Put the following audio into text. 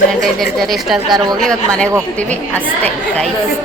ಗಂಟೆಯಿಂದ ಹೇಳ್ತಾರೆ, ಎಷ್ಟಾದ್ರು ಹೋಗಿ ಇವತ್ತು ಮನೆಗೆ ಹೋಗ್ತೀವಿ ಅಷ್ಟೇ ಗೈಸ್.